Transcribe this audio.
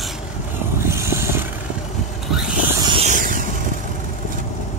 (no speech)